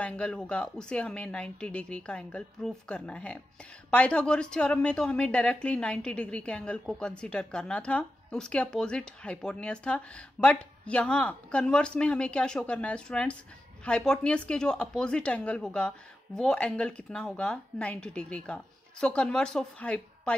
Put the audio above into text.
Angle होगा उसे हमें 90 डिग्री का एंगल प्रूफ करना है। पाइथागोरस थ्योरम में तो हमें डायरेक्टली 90 डिग्री के एंगल को कंसीडर करना था, उसके अपोजिट हाइपोटेनियस था, बट यहाँ कन्वर्स में हमें क्या शो करना है स्टूडेंट्स, हाइपोटेनियस के जो अपोजिट एंगल होगा वो एंगल कितना होगा, 90 डिग्री का। So converse of